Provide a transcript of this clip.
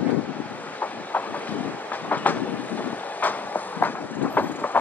(no speech)